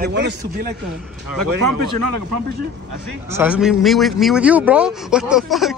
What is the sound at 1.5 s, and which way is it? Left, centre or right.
Speech, right.